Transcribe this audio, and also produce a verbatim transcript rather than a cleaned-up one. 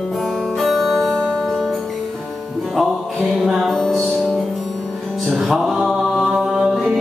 We all came out to Hollywood.